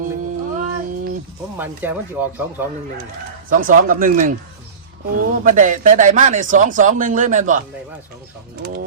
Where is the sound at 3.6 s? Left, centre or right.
Right.